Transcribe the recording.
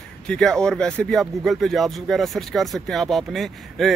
ठीक है। और वैसे भी आप गूगल पे जॉब्स वगैरह सर्च कर सकते हैं, आप अपने।